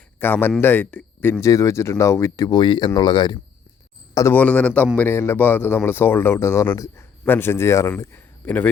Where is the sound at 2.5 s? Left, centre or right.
Left.